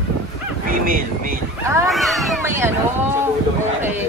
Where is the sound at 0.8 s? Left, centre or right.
Right.